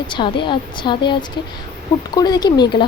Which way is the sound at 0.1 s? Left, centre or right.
Left.